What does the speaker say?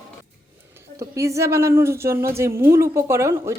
তো পিৎজা বানানোর জন্য যে মূল উপকরণ, ওই